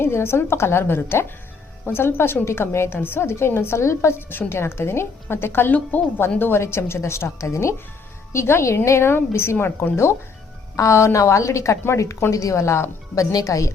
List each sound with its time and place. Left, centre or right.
0.0 s a woman's voice: left
13.1 s a woman's voice: left